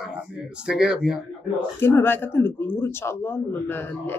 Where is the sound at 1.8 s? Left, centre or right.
Left.